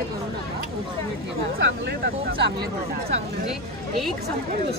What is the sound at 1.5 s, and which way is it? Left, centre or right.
Speech, right.